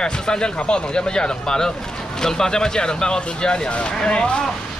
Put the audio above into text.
13张卡报两只欲食200咯，200只欲食200，我剩这尔哦。